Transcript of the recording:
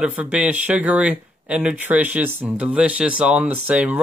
For being sugary and nutritious and delicious all in the same.